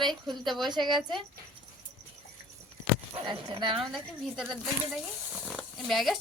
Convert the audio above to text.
এই খুলতে বসে গেছে। আচ্ছা দাঁড়াও দেখি, ভিতরের দিকে দেখি। ব্যাগের।